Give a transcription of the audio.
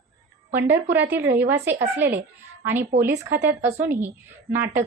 पंढरपुरातील रहिवासी असलेले आणि पोलीस खात्यात असूनही नाटक.